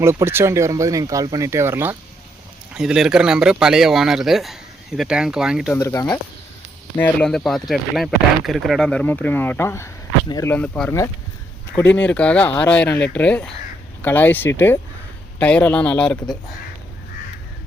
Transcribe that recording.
உங்களுக்கு பிடிச்ச வண்டி வரும்போது நீங்கள் கால் பண்ணிகிட்டே வரலாம். இதில் இருக்கிற நம்பரு பழைய ஓனர். இது டேங்க் வாங்கிட்டு வந்திருக்காங்க. நேரில் வந்து பார்த்துட்டு எடுத்துக்கலாம். இப்போ டேங்க் இருக்கிற இடம் தருமபுரி மாவட்டம். நேரில் வந்து பாருங்கள். குடிநீருக்காக 6000 லிட்ரு, கலாய் சீட்டு, டயரெல்லாம் நல்லா இருக்குது.